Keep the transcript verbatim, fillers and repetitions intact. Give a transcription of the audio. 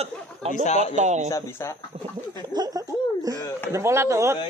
Bisa, potong. Bisa, bisa. Jempolnya tuh, Ut.